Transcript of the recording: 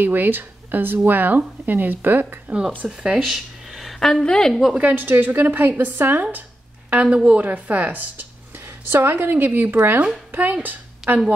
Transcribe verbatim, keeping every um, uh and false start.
Seaweed as well in his book, and lots of fish. And then what we're going to do is we're going to paint the sand and the water first. So I'm going to give you brown paint and white.